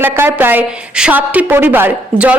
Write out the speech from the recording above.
এলাকায় প্রায় 7টি পরিবার জল।